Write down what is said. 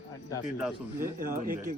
ती डास एक एक.